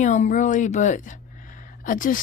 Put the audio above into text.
Really, but I just